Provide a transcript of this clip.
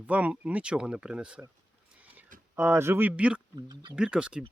Вам нічого не принесе. А живий бірковський.